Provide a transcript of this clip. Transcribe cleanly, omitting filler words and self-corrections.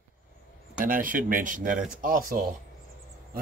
And I should mention that it's also